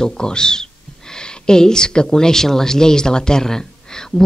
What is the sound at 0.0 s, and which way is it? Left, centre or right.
Speech, centre.